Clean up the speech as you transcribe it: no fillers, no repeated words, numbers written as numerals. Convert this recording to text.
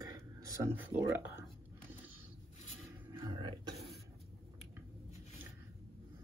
Sunflora. All right.